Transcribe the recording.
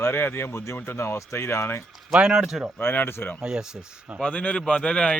വളരെയധികം ബുദ്ധിമുട്ടുന്ന അവസ്ഥയിലാണ് വയനാട് ചുരം. വയനാട് ചുരം. യെസ്. അപ്പൊ അതിനൊരു ബദലായി.